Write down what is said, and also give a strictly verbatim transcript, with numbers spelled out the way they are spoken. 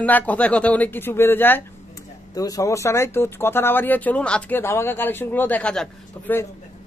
না, কথায় কথায় অনেক কিছু বেড়ে যায়, তো সমস্যা নাই। তো কথা না বাড়িয়ে চলুন আজকে ধামাকা কালেকশনগুলো দেখা যাক। তো।